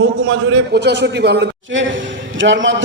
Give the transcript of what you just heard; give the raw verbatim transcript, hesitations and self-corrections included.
মহকুমা জুড়ে পঁচাশিটি বাল্য, যার মাধ্যমে।